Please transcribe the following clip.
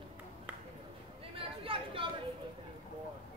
Hey, Max, we got you covered.